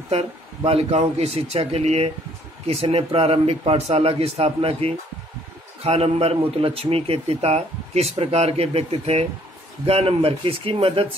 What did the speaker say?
बालिकाओं की शिक्षा के लिए किसने प्रारंभिक पाठशाला की स्थापना की? खा नंबर, मुथुलक्ष्मी के पिता किस प्रकार के व्यक्ति थे? ग नंबर, किसकी मदद